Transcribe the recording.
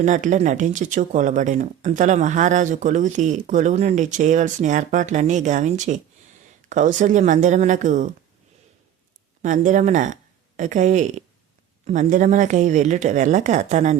నట్లు నటించుచూ కొలబడెను. అంతలో మహారాజు కొలువు నుండి చేయవలసిన ఏర్పాట్లన్నీ గావించి కౌసల్య మందిరమునకై వెళ్ళక తన